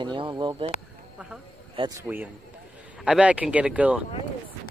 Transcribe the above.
A little bit. Uh-huh. That's weird. I bet I can get a good.